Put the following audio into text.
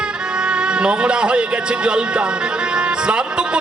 নোংরা হয়ে গেছে জলটা, স্নান তো।